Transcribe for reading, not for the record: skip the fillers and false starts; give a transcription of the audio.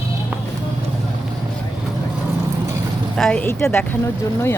তাই এইটা দেখানোর জন্যই।